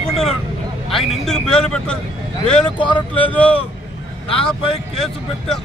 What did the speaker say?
ఆయన ఎందుకు బెయిల్ పెట్టలేదు? బెయిల్ కోరట్లేదు. నాపై కేసు పెట్టే.